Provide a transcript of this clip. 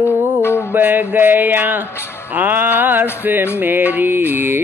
डूब गया आस मेरी।